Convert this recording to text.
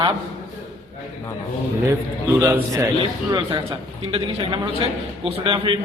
Left pleural sac. Left pleural sac. আচ্ছা, তিনটা জিনিস। এক নম্বর হচ্ছে কোস্টোডায়াফ্রাগমেটিক।